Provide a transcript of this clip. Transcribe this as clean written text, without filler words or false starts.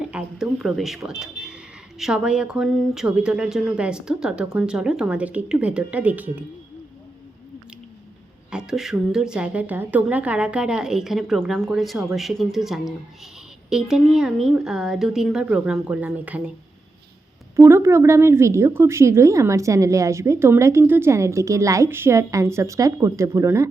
একদম প্রবেশপথ। সবাই এখন ছবি তোলার জন্য ব্যস্ত, ততক্ষণ চলো তোমাদেরকে একটু ভেতরটা দেখিয়ে দিই। এত সুন্দর জায়গাটা, তোমরা কারা কারা এইখানে প্রোগ্রাম করেছো অবশ্যই কিন্তু জানিও। এইটা নিয়ে আমি 2-3 বার প্রোগ্রাম করলাম এখানে। পুরো প্রোগ্রামের ভিডিও খুব শীঘ্রই আমার চ্যানেলে আসবে। তোমরা কিন্তু চ্যানেলটিকে like, share and subscribe করতে ভুলো না।